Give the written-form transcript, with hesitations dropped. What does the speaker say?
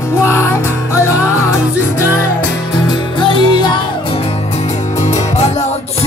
Why I ought to stay. Yeah. I love.